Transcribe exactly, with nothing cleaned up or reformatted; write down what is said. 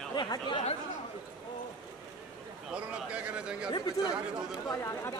वरुण, आप क्या कहना चाहेंगे? आपकी पिक्चर आ रही है दो दिन बाद।